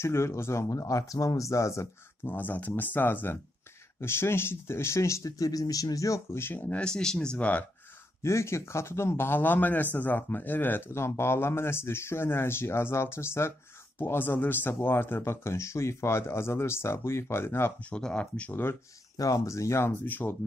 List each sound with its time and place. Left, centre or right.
0.0 s speech: left
2.2 s speech: left
6.4 s speech: left
6.8 s speech: centre
8.2 s speech: left
17.8 s speech: centre
19.1 s speech: left
20.0 s speech: left